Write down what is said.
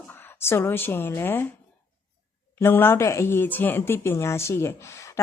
ဆိုလို့ရှိရင်လည်းလုံလောက်တဲ့အရည်အချင်းအသိပညာရှိတယ်။